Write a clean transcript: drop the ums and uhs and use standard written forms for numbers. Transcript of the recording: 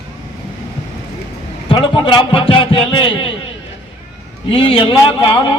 ತಳಕು ಗ್ರಾಮ ಪಂಚಾಯತಿಯಲ್ಲಿ ಈ ಎಲ್ಲ ಕಾನೂನು.